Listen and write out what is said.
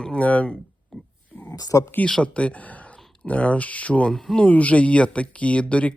слабкішати, що, ну і вже є такі дорікання.